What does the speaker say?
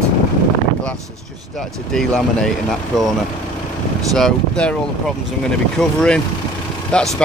The glass has just started to delaminate in that corner. So they're all the problems I'm going to be covering. That's about